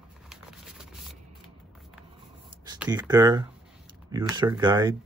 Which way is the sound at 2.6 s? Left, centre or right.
Centre.